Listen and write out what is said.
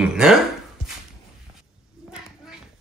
Ne?